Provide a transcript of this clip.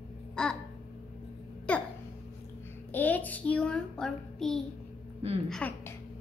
A T. H U R T. Hut.